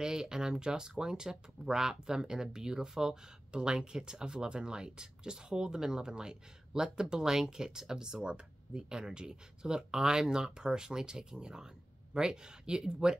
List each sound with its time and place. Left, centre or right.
0.0 s speech: right
3.5 s speech: right